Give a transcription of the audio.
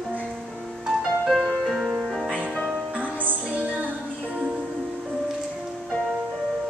I honestly love you.